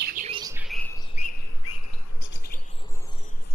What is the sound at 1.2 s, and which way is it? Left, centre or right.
Chirp, left.